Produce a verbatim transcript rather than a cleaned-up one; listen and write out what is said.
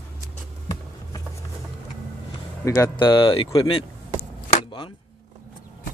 We got the equipment in the bottom.